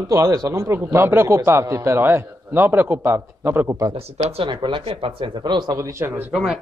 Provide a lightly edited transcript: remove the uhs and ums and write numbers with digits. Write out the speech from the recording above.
Tu adesso non preoccuparti. Non preoccuparti però, eh. Non preoccuparti, non preoccuparti. La situazione è quella che è, pazienza. Però stavo dicendo, siccome